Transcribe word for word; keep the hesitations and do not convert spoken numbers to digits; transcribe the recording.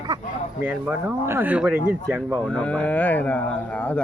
แม่นบ่น้อคือบ่ได้ยินเสียงเว้าเนาะบัด เอ้ยน่ะเอา